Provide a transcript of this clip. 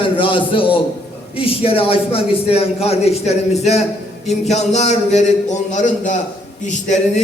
Razı ol. İş yeri açmak isteyen kardeşlerimize imkanlar verip onların da işlerini